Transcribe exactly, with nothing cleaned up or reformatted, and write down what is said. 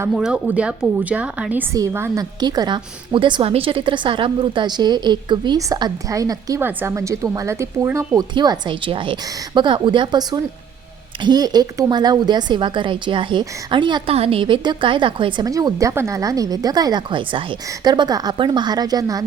त्यामुळं उद्या पूजा आणि सेवा नक्की करा. उद्या स्वामीचरित्र सारामृताचे एकवीस अध्याय नक्की वाचा, म्हणजे तुम्हाला ती पूर्ण पोथी वाचायची आहे. बघा, उद्यापासून ही एक तुम्हाला उद्या सेवा करायची आहे. आणि आता नैवेद्य काय दाखवायचं, म्हणजे उद्यापनाला नैवेद्य काय दाखवायचं आहे, तर बघा, आपण महाराजांना.